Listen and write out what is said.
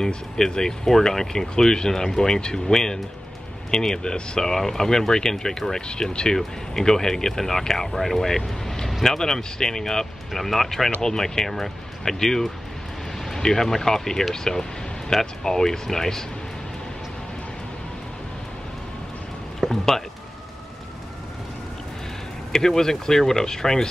Is a foregone conclusion that I'm going to win any of this, so I'm going to break in Dracorex Gen 2 and go ahead and get the knockout right away. Now that I'm standing up and I'm not trying to hold my camera, I do have my coffee here, so that's always nice. But if it wasn't clear what I was trying to